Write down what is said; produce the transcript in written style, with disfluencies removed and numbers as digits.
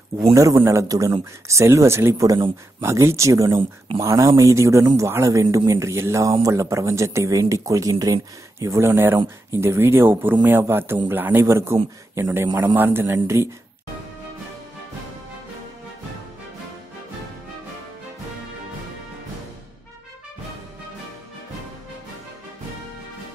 உணர்வு நலத்துடனும் செல்வ செழிப்புடனும் மகிழ்ச்சியுடனும் மன அமைதியுடனும் வாழ வேண்டும் என்று எல்லாம் வல்ல பிரபஞ்சத்தை வேண்டிக் கொள்கின்றேன். இவ்வளோ நேரம் இந்த வீடியோவை பொறுமையாக பார்த்த உங்கள் அனைவருக்கும் என்னுடைய மனமார்ந்த நன்றி.